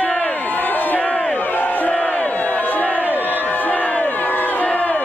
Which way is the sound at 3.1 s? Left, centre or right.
Right.